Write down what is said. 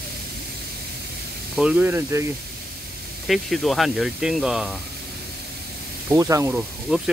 벌교에는 저기 택시도 한 10대인가 보상으로 없애.